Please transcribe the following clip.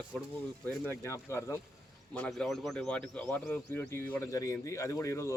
కొడుకు పేరు మీద జ్ఞాపకార్థం మన గ్రౌండ్ కూడా వాటర్ ప్యూరిటీ ఇవ్వడం జరిగింది. అది కూడా ఈరోజు.